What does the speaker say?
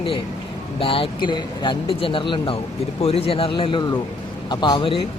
ബാക്കിൽ രണ്ട് ജനറൽ ഉണ്ടാവും. ഇതിപ്പോൾ ഒരു ജനറലല്ലേ ഉള്ളൂ. അപ്പോൾ അവർ